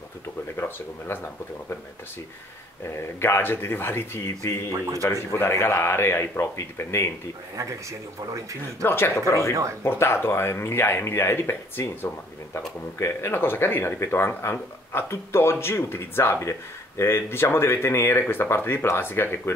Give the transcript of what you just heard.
Soprattutto quelle grosse come la Snam potevano permettersi gadget di vari tipi, di vario tipo da regalare ai propri dipendenti. Non è neanche che sia di un valore infinito. No, certo, però carino, portato a migliaia e migliaia di pezzi, insomma, diventava comunque, è una cosa carina, ripeto, a tutt'oggi utilizzabile. Diciamo deve tenere questa parte di plastica che è quella.